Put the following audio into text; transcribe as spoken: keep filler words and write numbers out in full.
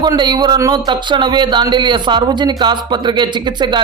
ಇವರನ್ನು ತಕ್ಷಣವೇ ದಾಂಡೇಲಿಯ ಸಾರ್ವಜನಿಕ ಆಸ್ಪತ್ರೆಗೆ ಚಿಕಿತ್ಸೆಗಾಗಿ.